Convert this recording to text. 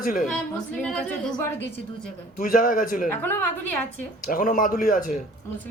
হ্যাঁ, মুসলিমের কাছে দুবার গেছি, দু জায়গায়। দুই জায়গায় গেছিলেন? এখনো মাদুলি আছে। এখনো মাদুলি আছে। মুসলিম।